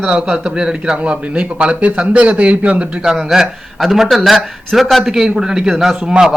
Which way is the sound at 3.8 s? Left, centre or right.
Centre.